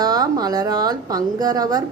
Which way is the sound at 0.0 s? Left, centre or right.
Centre.